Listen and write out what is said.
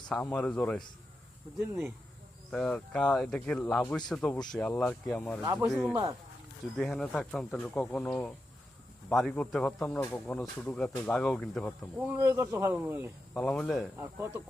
আমারে জড়াইছে। বুঝছেন নি? তা এটা কি লাভ হইছে তো অবশ্যই, আল্লাহ কি আমার লাভ হয়েছে তোমার। যদি এখানে থাকতাম তাহলে কখনো বাড়ি করতে পারতাম না, কখনো ছোট কাছে জায়গাও কিনতে পারতাম না। কোন করতে ভালো নইলে। পারলাম হইলে। আর কত।